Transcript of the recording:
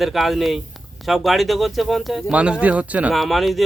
কাজ নেই, সব গাড়িতে করছে পঞ্চায়েত। মানুষ দিয়ে হচ্ছে না? না, মানুষ দিয়ে।